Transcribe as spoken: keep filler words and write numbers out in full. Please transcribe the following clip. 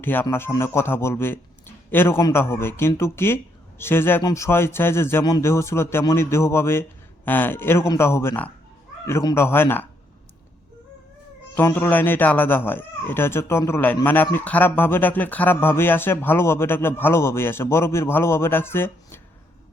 উঠে আপনার সামনে কথা বলবে, এরকমটা হবে। কিন্তু কি সে যে একদম স্ব ইচ্ছায় যে যেমন দেহ ছিল তেমনই দেহ পাবে, এরকমটা হবে না, এরকমটা হয় না। তন্ত্র লাইনে এটা আলাদা হয়। এটা হচ্ছে তন্ত্র লাইন, মানে আপনি খারাপভাবে ডাকলে খারাপভাবেই আসে, ভালোভাবে ডাকলে ভালোভাবেই আসে। বড় পীর ভালোভাবে ডাকছে।